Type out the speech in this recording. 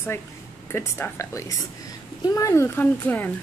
It's like good stuff at least. Imani, pumpkin.